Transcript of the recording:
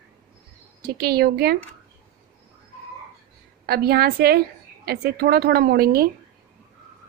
ठीक है, ये हो गया। अब यहाँ से ऐसे थोड़ा थोड़ा मोड़ेंगे।